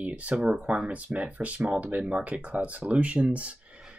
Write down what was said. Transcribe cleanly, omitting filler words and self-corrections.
Several requirements met for small to mid-market cloud solutions.